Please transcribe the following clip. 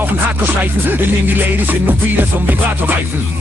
Auch ein Hardcore-Streifen, in dem die Ladies hin und wieder zum Vibrator greifen.